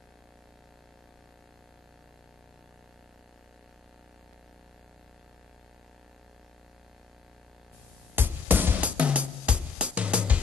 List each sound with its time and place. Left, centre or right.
8.2 s music: right
8.8 s music: right